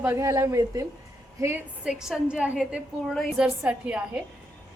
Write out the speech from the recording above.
बघायला मिळतील. हे सेक्शन जे आहे ते पूर्ण युजर्ससाठी आहे.